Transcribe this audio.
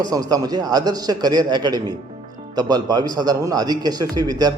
संस्था म्हणजे आदर्श career academy. तब्बल 22,000हून अधिक यशस्वी विद्यार्थी.